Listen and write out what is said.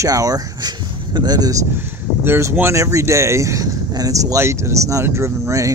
Shower. That is, there's one every day, and it's light and it's not a driven rain.